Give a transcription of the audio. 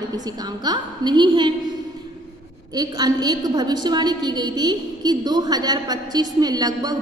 किसी काम का नहीं है। एक भविष्यवाणी की गई थी कि 2025 में लगभग।